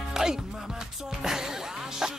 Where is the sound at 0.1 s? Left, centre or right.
Centre.